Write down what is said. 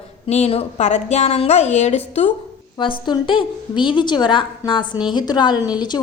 నేను పరధ్యానంగా ఏడుస్తూ వస్తుంటే వీధి చివర నా స్నేహితురాలు నిలిచి.